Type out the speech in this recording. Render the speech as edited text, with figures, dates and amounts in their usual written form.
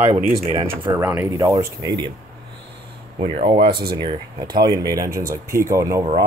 Taiwanese-made engine for around $80 Canadian. When your OSs and your Italian-made engines like Pico and Novarossi